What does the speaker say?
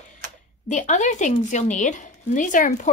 The other things you'll need, and these are important.